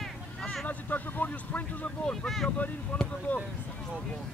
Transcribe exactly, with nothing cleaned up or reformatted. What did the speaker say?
As soon as you touch the ball, you sprint to the ball. Put your body in front of the ball.